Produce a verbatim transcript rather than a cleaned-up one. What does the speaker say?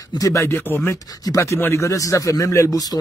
M te bay des comments ki pa temwaye grandè, se sa fè menm lè l Boston.